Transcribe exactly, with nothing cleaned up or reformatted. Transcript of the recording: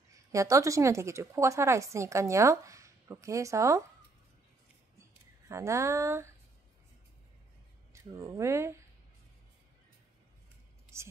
그냥 떠주시면 되겠죠. 코가 살아있으니까요. 이렇게 해서 하나, 둘, 셋.